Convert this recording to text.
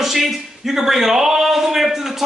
Sheets. You can bring it all the way up to the top.